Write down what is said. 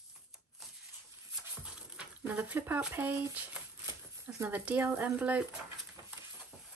Another flip out page. There's another DL envelope.